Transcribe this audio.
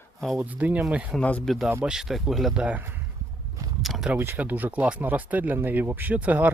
А от з динями у нас біда, бачите, як виглядає. Травичка дуже класно росте, для неї взагалі це гарно.